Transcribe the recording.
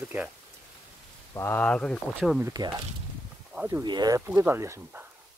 이렇게 빨갛게 꽃처럼 이렇게 아주 예쁘게 달렸습니다.